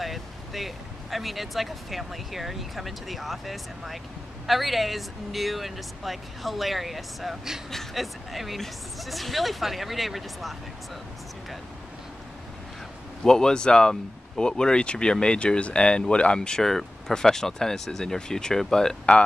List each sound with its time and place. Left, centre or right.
0.0 s speech: centre
13.2 s speech: centre